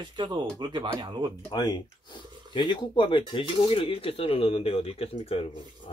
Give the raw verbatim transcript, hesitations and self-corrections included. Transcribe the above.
시켜도 그렇게 많이 안 오거든요. 아니, 돼지국밥에 돼지고기를 이렇게 썰어 넣는 데가 어디 있겠습니까, 여러분?